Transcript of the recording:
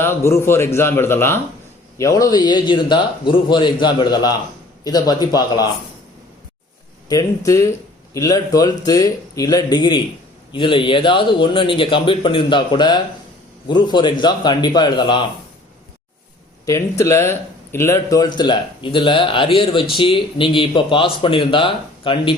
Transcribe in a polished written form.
Group 4 exam எழுதலாம்? எவ்வளவு age இருந்தால் குரூப் 4 எக்ஸாம் எழுதலாம்? இதை பற்றி பார்க்கலாம். 10th இல்லை 12th இல்லை டிகிரி, இதில் ஏதாவது ஒன்று நீங்கள் கம்ப்ளீட் பண்ணியிருந்தா கூட குரூப் 4 எக்ஸாம் கண்டிப்பாக எழுதலாம். 10த்தில் இல்லை 12த்தில் இதில் அரியர் வச்சு நீங்கள் இப்போ பாஸ் பண்ணியிருந்தா கண்டிப்பாக.